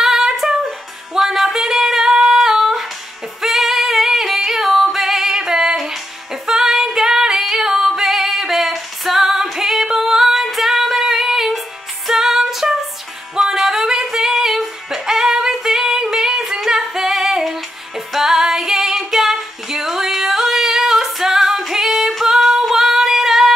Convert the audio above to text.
I don't want nothing at all if it ain't you, baby. If I ain't got you, baby. Some people want diamond rings, some just want everything, but everything means nothing if I ain't got you, you, you. Some people want it all.